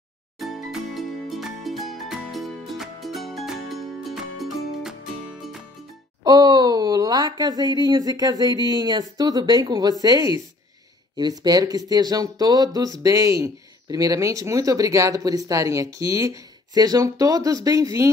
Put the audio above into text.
Olá, caseirinhos e caseirinhas, tudo bem com vocês? Eu espero que estejam todos bem. Primeiramente, muito obrigada por estarem aqui. Sejam todos bem-vindos.